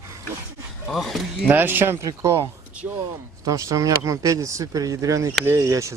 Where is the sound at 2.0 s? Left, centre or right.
Right.